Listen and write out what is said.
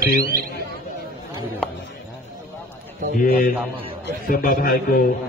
ये संभा भाई को।